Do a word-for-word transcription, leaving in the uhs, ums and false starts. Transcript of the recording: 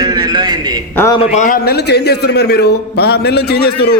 నెలలు అయింది. ఆ, మరి పదహారు నెలల నుంచి ఏం చేస్తున్నారు మరి మీరు? పదహారు నెలల నుంచి ఏం చేస్తున్నారు?